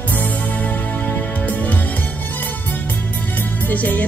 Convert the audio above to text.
谢谢。